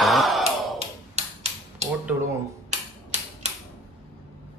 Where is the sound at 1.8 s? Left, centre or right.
Right.